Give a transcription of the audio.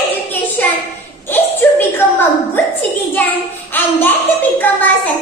Education is to become a good citizen and then to become a